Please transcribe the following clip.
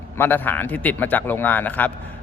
มาตรฐานที่ติดมาจากโรงงานนะครับ